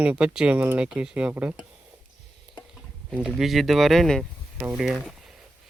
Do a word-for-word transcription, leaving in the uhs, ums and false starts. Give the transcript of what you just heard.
પચીસ એમએલ નાખી છે આપણે. અને બીજી દવા રહે ને આવડી.